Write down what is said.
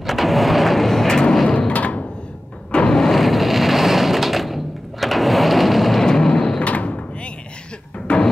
Dang it.